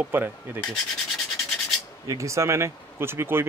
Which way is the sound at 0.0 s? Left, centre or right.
Right.